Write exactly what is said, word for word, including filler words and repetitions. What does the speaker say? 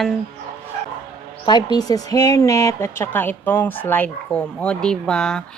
Five pieces hairnet at saka itong slide comb. O, di ba?